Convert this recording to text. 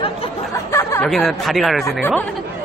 여기는 다리 가려지네요.